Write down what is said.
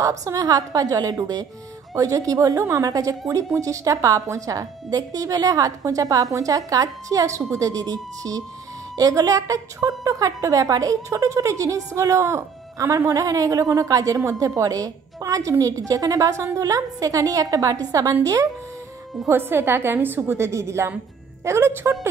সময় হাত পা জলে ডুবে। ওই যে কী বললুম, আমার কাছে 20-25টা পা পোঁছা, দেখতেই পেলে হাত পোঁছা পা পোঁছা কাচ্ছি আর শুকুতে দিয়ে দিচ্ছি। এগুলো একটা ছোট্ট খাট্ট ব্যাপার। এই ছোট ছোট জিনিসগুলো আমার মনে হয় না এগুলো কোনো কাজের মধ্যে পড়ে। 5 মিনিট যেখানে বাসন ধুলাম সেখানেই একটা বাটি সাবান দিয়ে ঘষে তাকে আমি শুকুতে দিয়ে দিলাম। এগুলো ছোট্ট।